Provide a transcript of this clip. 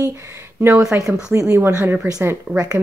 Know if I completely 100% recommend.